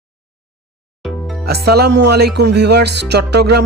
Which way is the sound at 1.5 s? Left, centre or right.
Right.